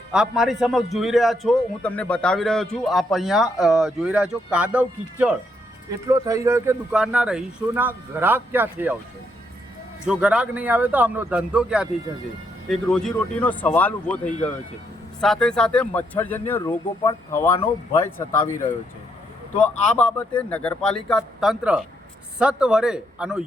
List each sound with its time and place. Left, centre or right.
0.1 s a man's voice: centre
10.1 s a man's voice: centre
19.5 s a man's voice: centre